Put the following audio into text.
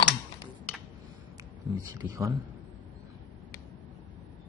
Ini silikon.